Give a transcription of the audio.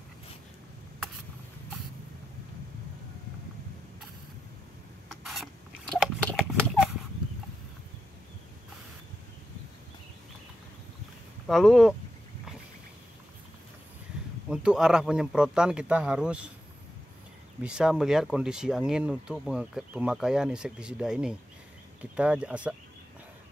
Lalu untuk arah penyemprotan kita harus bisa melihat kondisi angin untuk pemakaian insektisida ini. Kita